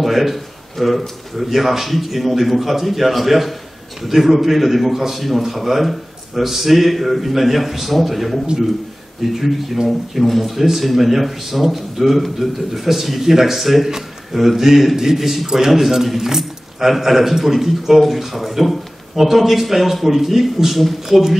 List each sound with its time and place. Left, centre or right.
0.0 s speech: centre
9.8 s speech: centre
13.8 s a man's voice: centre
15.8 s speech: centre